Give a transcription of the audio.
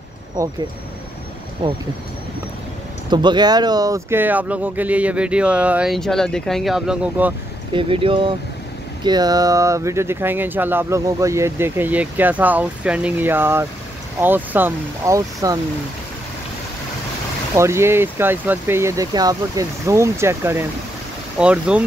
Okay okay, तो बग़ैर उसके आप लोगों के लिए ये वीडियो इंशाल्लाह दिखाएंगे आप लोगों को, ये वीडियो दिखाएंगे इंशाल्लाह आप लोगों को। ये देखें ये कैसा आउटस्टैंडिंग यार, औसम औसम। और ये इसका इस वक्त पे ये देखें आप कि जूम चेक करें, और जूम।